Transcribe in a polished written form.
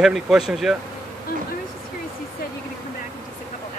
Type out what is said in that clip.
Have any questions yet? I was just curious, you said you're going to come back in just a couple